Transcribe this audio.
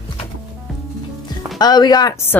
We got some.